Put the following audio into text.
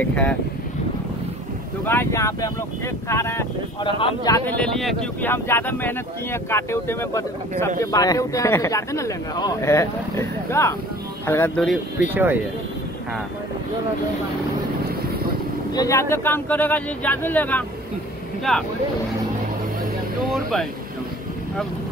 है। तो गाइस यहाँ पे हम लोग केक खा रहे हैं और हम ज्यादा ले लिए क्योंकि हम ज्यादा मेहनत किए हैं, काटे उटे में सबके बांटे उटे हैं तो ज्यादा ना लेंगे हो क्या। हल्का दूरी पीछे हो है। हाँ, ये ज्यादा काम करेगा ये ज्यादा लेगा क्या। दूर भाई। अब।